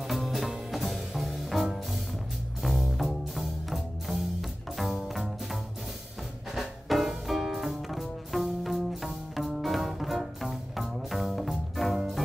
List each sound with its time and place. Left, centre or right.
0.1 s music: centre
6.5 s music: centre